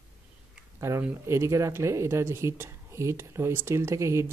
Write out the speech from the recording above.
কারণ এদিকে রাখলে এটা যে হিট হলো স্টিল থেকে হিট।